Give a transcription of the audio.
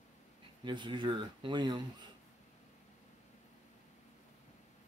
This is your limbs.